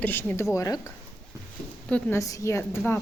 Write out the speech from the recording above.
Внутрішній дворик. Тут у нас є два.